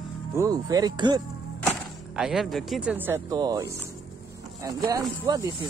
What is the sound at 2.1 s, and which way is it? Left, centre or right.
Speech, centre.